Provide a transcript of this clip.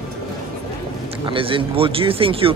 Amazing. Well, do you think you